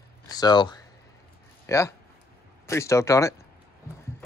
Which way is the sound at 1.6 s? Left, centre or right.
Centre.